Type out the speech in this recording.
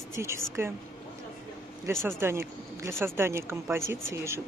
Для создания композиции